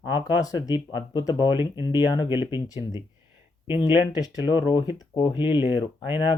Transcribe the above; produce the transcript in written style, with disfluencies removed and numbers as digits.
ఆకాశ్ దీప్ అద్భుత బౌలింగ్ ఇండియాను గెలిపించింది. ఇంగ్లండ్ టెస్టులో రోహిత్, కోహ్లీ లేరు. అయినా.